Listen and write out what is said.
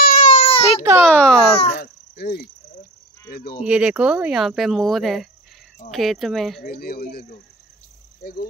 Peacock. ये देखो यहाँ पे मोर है खेत में।